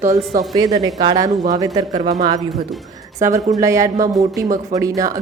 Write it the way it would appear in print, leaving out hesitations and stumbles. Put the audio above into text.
તલ સફેદ અને કાળાનું વાવેતર કરવામાં આવ્યું હતું. સાવરકુંડલા યાર્ડમાં મોટી મગફળીના